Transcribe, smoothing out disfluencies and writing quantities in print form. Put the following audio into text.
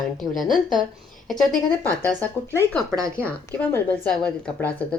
ठेवल्यानंतर ह्याच्यावरती एखादा पातळसा कुठलाही कपडा घ्या किंवा मलमलचा वगैरे कपडा असेल तर.